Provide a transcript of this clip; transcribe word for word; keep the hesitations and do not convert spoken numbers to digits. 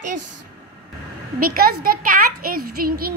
Is because the cat is drinking.